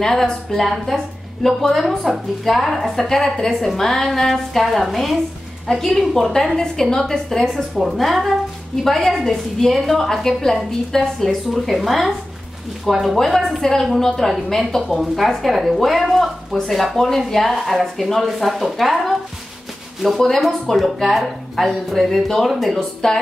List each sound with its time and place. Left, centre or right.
0.0 s a woman's voice: centre
7.8 s a woman's voice: centre
20.2 s a woman's voice: centre
23.0 s a woman's voice: centre